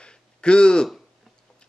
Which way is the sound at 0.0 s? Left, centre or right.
Left.